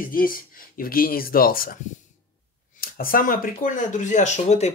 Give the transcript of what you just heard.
Здесь Евгений сдался. А самое прикольное, друзья, что в этой